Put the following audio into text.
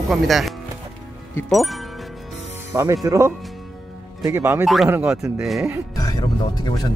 겁니다. 이뻐? 마음에 들어? 되게 마음에 들어 하는 것 같은데. 자, 여러분들 어떻게 보셨나요?